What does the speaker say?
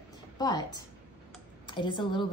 But it is a little bit.